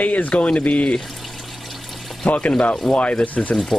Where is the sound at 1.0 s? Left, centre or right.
Centre.